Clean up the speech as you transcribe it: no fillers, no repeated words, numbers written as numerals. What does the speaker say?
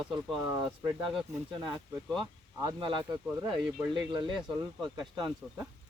ಸ್ವಲ್ಪ ಸ್ಪ್ರೆಡ್ ಆಗೋಕ್ಕೆ ಮುಂಚೆನೇ ಹಾಕಬೇಕು. ಆದಮೇಲೆ ಹಾಕಕ್ಕೆ ಹೋದರೆ ಈ ಬಳ್ಳಿಗಳಲ್ಲಿ ಸ್ವಲ್ಪ ಕಷ್ಟ ಅನಿಸುತ್ತೆ.